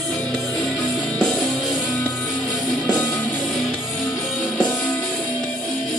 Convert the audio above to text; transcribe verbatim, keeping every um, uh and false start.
(no speech)